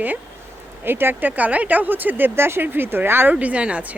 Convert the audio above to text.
এটা একটা কালার, এটাও হচ্ছে দেবদাসের ভিতরে, আরও ডিজাইন আছে।